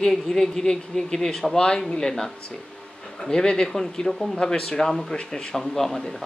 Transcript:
ঘিরে ঘিরে ঘিরে ঘিরে সবাই মিলে নাচছে। ভেবে দেখুন কীরকমভাবে শ্রীরামকৃষ্ণের সঙ্গ আমাদের।